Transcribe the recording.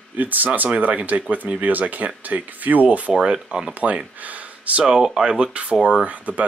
It's not something that I can take with me because I can't take fuel for it on the plane. So I looked for the best